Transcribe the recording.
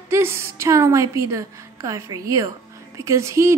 This channel might be the guy for you, because he